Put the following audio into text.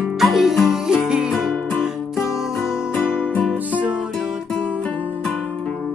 Ay, tú, solo tú.